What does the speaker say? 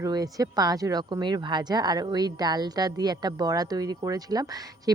রয়েছে 5 রকমের ভাজা, আর ওই ডালটা দিয়ে একটা বড়া তৈরি করেছিলাম, সেই।